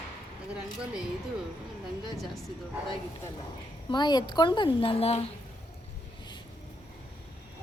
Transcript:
ಅದು ರಂಗೋಲಿ, ಇದು ಲಂಗ ಜಾಸ್ತಿ ದೊಡ್ಡದಾಗಿತ್ತಲ್ಲ. ಮಾ, ಎತ್ಕೊಂಡು ಬಂದ್ನಲ್ಲ.